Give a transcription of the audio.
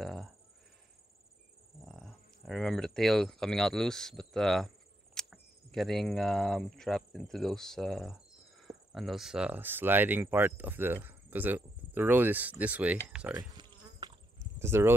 I remember the tail coming out loose, but getting trapped into those on those sliding part of the, because the road is this way, sorry, because the road.